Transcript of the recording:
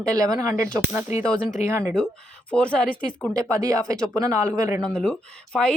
1100 చొప్పున 3300. ఫోర్ శారీస్ తీసుకుంటే 1050 చొప్పున 4200. ఫైవ్.